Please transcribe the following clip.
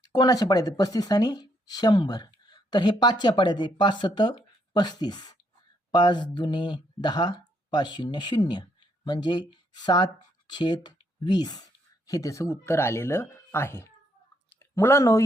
कोणाच्या पाड्यात आहे? 35 आणि 100. तर हे 5च्या पाड्यात आहे. 5 सत 35, 5 दुने 10, 5 0 0, म्हणजे 7/20 हे त्याचं उत्तर आलेलं आहे. मुलांनो.